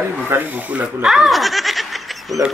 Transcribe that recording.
Karibu, karibu, kula, kula, kula. Kula.